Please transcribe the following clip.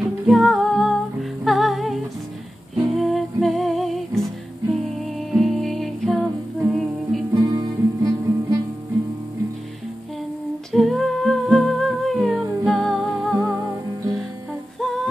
In your eyes, it makes me complete. And do you know I love